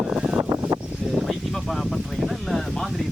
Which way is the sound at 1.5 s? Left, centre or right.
Centre.